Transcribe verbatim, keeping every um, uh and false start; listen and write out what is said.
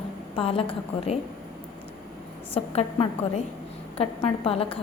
ಪಾಲಕ್ ಹಾಕೋರಿ. ಸ್ವಲ್ಪ ಕಟ್ ಮಾಡ್ಕೊರಿ. ಕಟ್ ಮಾಡಿ ಪಾಲಕ್.